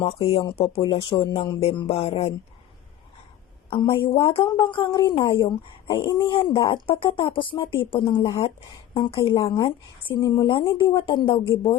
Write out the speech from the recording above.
Lumaki ang populasyon ng Bembaran. Ang mahiwagang bangkang rinayong ay inihanda at pagkatapos matipon ng lahat ng kailangan, sinimulan ni Diwatandaw Gibo.